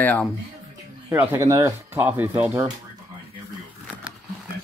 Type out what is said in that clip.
Here, I'll take another coffee filter.